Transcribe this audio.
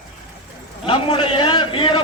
நம்முடைய வீர.